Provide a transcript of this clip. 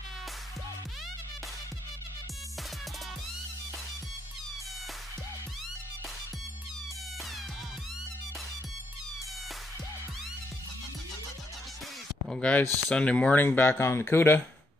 Well guys, Sunday morning back on the Cuda.